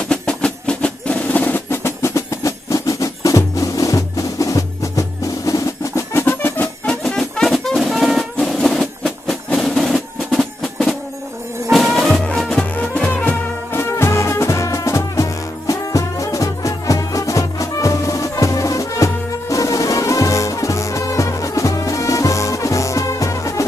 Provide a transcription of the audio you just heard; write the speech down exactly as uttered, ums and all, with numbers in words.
(no speech)